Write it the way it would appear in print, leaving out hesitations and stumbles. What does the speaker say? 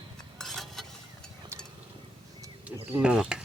একটু না।